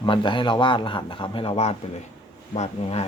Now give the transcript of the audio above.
มันจะให้เราวาดรหัสนะครับ ให้เราวาดไปเลย วาดง่ายๆ